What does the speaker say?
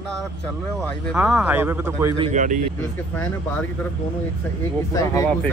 आप चल रहे हो हाईवे, हाँ हाईवे पे तो कोई भी गाड़ी। जो इसके फैन है बाहर की तरफ दोनों एक इस साइड एक उस।